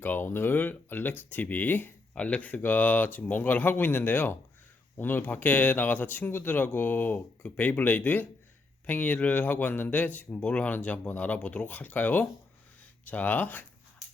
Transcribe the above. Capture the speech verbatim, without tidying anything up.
그러니까 오늘 알렉스 티비, 알렉스가 지금 뭔가를 하고 있는데요. 오늘 밖에 나가서 친구들하고 그 베이블레이드 팽이를 하고 왔는데 지금 뭘 하는지 한번 알아보도록 할까요? 자.